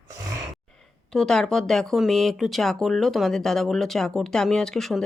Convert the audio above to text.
তো তারপর দেখো মেয়ে একটু চা করলো, তোমাদের দাদা বললো চা করতে। আমি আজকে সন্ধ্যে।